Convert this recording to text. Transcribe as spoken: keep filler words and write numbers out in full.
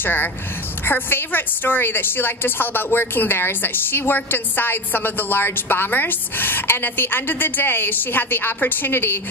Her favorite story that she liked to tell about working there is that she worked inside some of the large bombers, and at the end of the day, she had the opportunity.